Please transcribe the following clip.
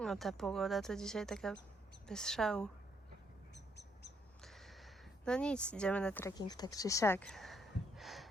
No ta pogoda to dzisiaj taka bez szału. No nic, idziemy na trekking tak czy siak.